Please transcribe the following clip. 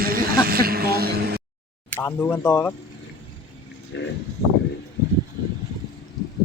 ตามดูกันต่อครับ